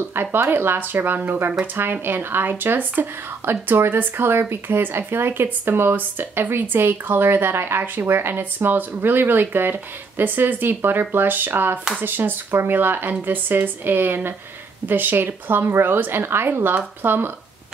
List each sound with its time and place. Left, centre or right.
0.1 s speech: right